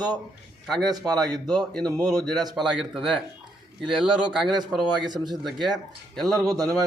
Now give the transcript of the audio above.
ಕಾಂಗ್ರೆಸ್ ಪಾಲಾಗಿದ್ದು, ಇನ್ನು 3 JDS ಪಾಲಾಗಿರ್ತದೆ. ಇಲ್ಲಿ ಎಲ್ಲರೂ ಕಾಂಗ್ರೆಸ್ ಪರವಾಗಿ ಶ್ರಮಿಸಿದ್ದಕ್ಕೆ ಎಲ್ಲರಿಗೂ ಧನ್ಯವಾದ.